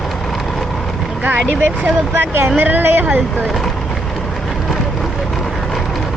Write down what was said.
गाडीपेक्षा पप्पा कॅमेरा लय हलतोय.